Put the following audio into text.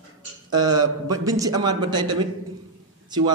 Ba biñ ci amaat ba tey tamit ci.